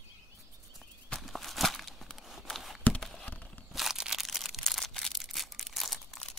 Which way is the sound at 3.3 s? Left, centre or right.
Left.